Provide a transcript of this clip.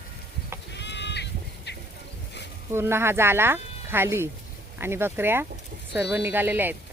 पूर्ण हा जाला खाली आणि बकऱ्या सर्व निघालेल्या आहेत.